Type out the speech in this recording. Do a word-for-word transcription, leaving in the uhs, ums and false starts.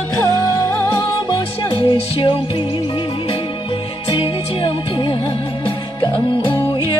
口无声的伤悲，这种痛敢有。